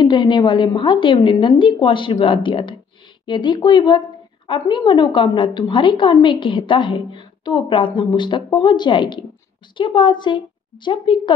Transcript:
रहने वाले महादेव ने नंदी को आशीर्वाद दिया था, यदि कोई भक्त अपनी मनोकामना तुम्हारे कान में कहता है तो प्रार्थना मुझ तक पहुंच जाएगी। उसके बाद से जब भी।